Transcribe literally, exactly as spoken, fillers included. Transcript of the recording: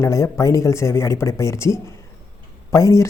நிலைய பயணிகள் சேவை அடிப்படை பயிற்சி, பயணியர்.